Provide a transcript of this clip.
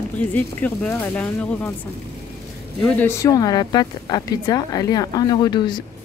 Brisée pur beurre, elle est à 1,25 €. Et au-dessus, on a la pâte à pizza, elle est à 1,12 €.